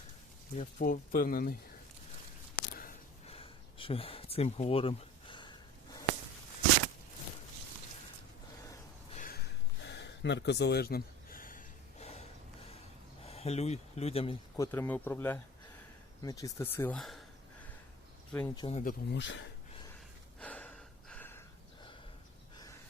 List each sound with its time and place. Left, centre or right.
0.5 s speech: left
3.2 s a sound: left
9.1 s a sound: left
9.8 s a sound: left
13.2 s speech: left
14.5 s speech: centre
18.3 s speech: centre
18.8 s speech: left
20.4 s gasp: centre